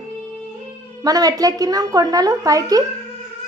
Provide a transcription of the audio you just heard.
మనం ఎట్లా ఎక్కినాం కొండలు పైకి?